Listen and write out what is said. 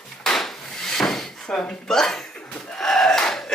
Så.